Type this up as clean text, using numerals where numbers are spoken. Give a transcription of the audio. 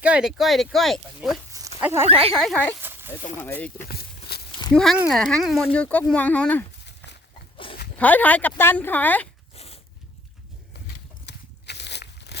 ก้อยได้ก้อยได้ก้อยอุ้ยไอ้ถอยถอยถอยถอย ไอ้ตรงทางไหนอีก อยู่หังอ่ะหังหมดอยู่กกม่วงเขานะ ถอยถอยกับตันถอย